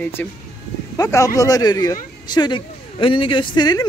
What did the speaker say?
Anneciğim. Bak ablalar örüyor. Şöyle önünü gösterelim.